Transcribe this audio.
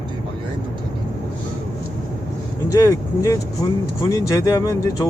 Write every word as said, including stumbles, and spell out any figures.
어디 막 여행도 다니고 그러려고. 이제 이제 군 군인 제대하면 이제 저.